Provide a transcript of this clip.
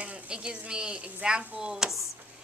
And it gives me examples.